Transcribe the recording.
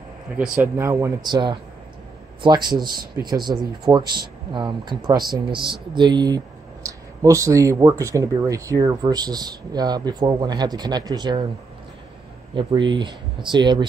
Like I said, now when it's flexes because of the forks compressing, is the most of the work is going to be right here versus before when I had the connectors there, and every, let's say every